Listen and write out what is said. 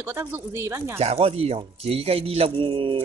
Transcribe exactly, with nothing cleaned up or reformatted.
Có tác dụng gì bác nhỉ? Chả có gì đâu, chỉ cái ni lông.